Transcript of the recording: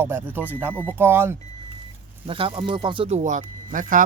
ออกแบบในโทนสีดำอุปกรณ์ นะครับอำนวยความสะดวกนะครับ